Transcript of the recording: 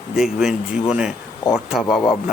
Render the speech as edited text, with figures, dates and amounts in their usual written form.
দেখবেন জীবনে অর্থাভাব আপনার।